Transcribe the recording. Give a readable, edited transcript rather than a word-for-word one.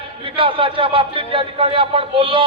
विकासाच्या बाबतीत या ठिकाणी आपण बोललो.